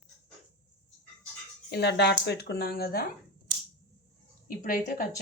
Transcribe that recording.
ఇలా డాట్ పెట్టుకున్నాం కదా, ఇప్పుడైతే కట్.